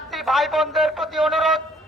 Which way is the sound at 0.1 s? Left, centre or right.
Centre.